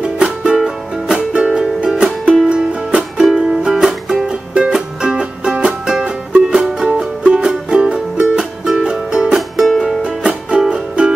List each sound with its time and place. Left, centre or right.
0.2 s music: centre
9.6 s music: centre
10.0 s music: centre